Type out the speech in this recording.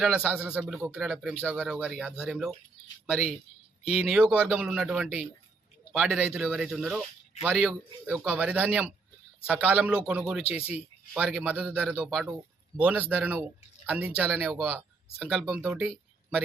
కొక్కిరాల శాసనసభ్యులు కొక్కిరాల ప్రేమసాగరరావు గారి ఆధ్వర్యంలో మరి ఈ నియోజకవర్గంలో ఉన్నటువంటి పాడి రైతులు ఎవరైతే ఉన్నారో వారి యొక్క వరిధాన్యం సకాలంలో కొనుగోలు చేసి వారికి మద్దతు ధరతో పాటు బోనస్ ధరను అందించాలనే ఒక సంకల్పంతో మరి.